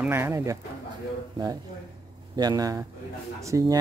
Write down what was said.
Ná này được. Đấy. Đèn xi nhan.